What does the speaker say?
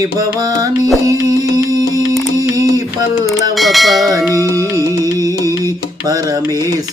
Bhavani పల్లవపాణి.